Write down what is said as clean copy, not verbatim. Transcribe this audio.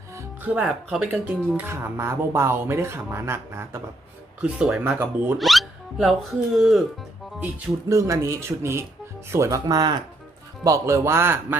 คือแบบเขาเป็นกางเกงยีนขาม้าเบาๆ ไม่ได้ขาม้าหนักนะ แต่แบบคือสวยมากกับบูท แล้วคืออีกชุดหนึ่งอันนี้ชุดนี้สวยมากๆ บอกเลยว่ามัน